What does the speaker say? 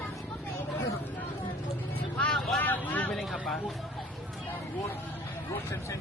Bibiling ka pa?